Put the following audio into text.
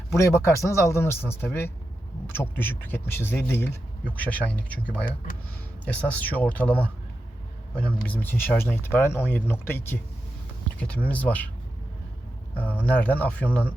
Buraya bakarsanız aldanırsınız tabi. Çok düşük tüketmişiz diye değil. Yokuş aşağı indik çünkü bayağı. Esas şu ortalama önemli bizim için, şarjdan itibaren 17.2 tüketimimiz var. Nereden? Afyon'dan.